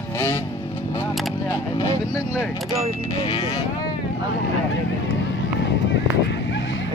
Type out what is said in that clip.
Kơnơ̆ng lơi.